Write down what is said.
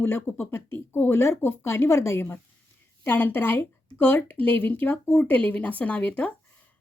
मूलक उपपत्ती, कोहलर, कोफका आणि वर्दायमर. त्यानंतर आहे कर्ट लेविन किंवा कुर्ट लेविन असं नाव येतं.